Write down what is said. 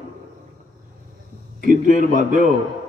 কিন্তু এর বাদেও।